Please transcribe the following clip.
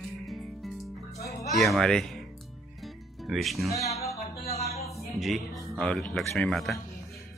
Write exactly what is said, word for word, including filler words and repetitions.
ये हमारे विष्णु जी और लक्ष्मी माता।